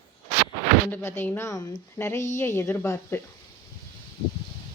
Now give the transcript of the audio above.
வந்து பார்த்திங்கன்னா நிறைய எதிர்பார்ப்பு.